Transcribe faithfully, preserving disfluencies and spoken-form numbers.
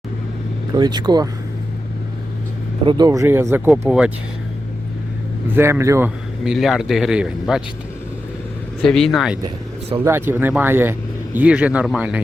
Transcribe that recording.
Кличко продовжує закопувати в землю мільярди гривень. Бачите? Це війна йде. Солдатів немає, їжі нормальної.